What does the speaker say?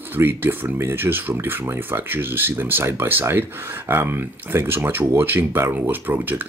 Three different miniatures from different manufacturers to see them side by side. Thank you so much for watching. Baronwars Project